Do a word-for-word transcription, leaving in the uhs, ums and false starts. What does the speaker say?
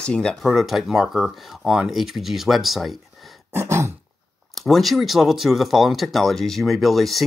Seeing that prototype marker on H B G's website. Once you reach level two of the following technologies, you may build a single